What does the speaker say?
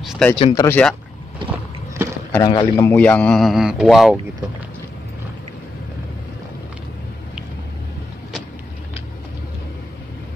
Stay tune terus ya. Barangkali nemu yang wow gitu.